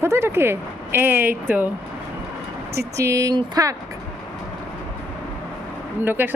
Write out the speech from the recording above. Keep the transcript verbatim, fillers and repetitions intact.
কোথায় এটা কে? এই তো চিচিং ফাঁক। লোকের।